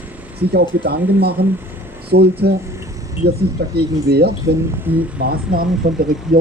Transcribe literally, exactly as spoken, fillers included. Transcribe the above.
Sich auch Gedanken machen sollte, wie er sich dagegen wehrt, wenn die Maßnahmen von der Regierung.